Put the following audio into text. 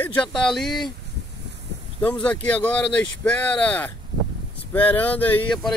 Já tá ali. Estamos aqui agora na espera, esperando aí aparecer.